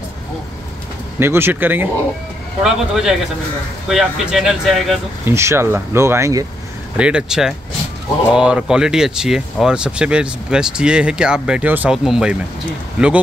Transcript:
Negotiate करेंगे? थोड़ा बहुत हो जाएगा समीर भाई, कोई आपके चैनल से आएगा तो। इंशाल्लाह लोग आएंगे। रेट अच्छा है और क्वालिटी अच्छी है और सबसे बेस्ट ये है कि आप बैठे हो साउथ मुंबई में। जी। लोगों।